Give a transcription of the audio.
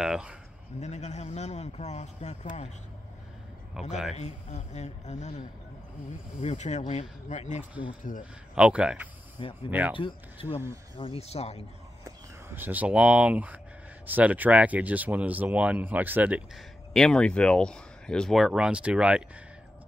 And then they're gonna have another one across, right across. Okay. Another rail trail ramp right next door to it. Okay. Yeah, we got two of them on each side. It's just a long set of trackage. This one is the one, like I said, Emeryville is where it runs to, right?